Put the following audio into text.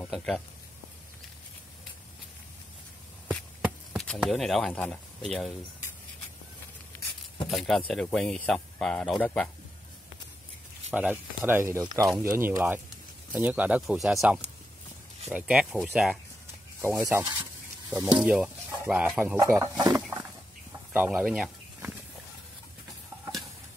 Tầng trên. Tầng dưới này đã hoàn thành rồi. Bây giờ tầng trên sẽ được quay xong và đổ đất vào. Và đất ở đây thì được trộn giữa nhiều loại. Thứ nhất là đất phù sa sông, rồi cát phù sa cũng ở sông, rồi mụn dừa và phân hữu cơ trộn lại với nhau.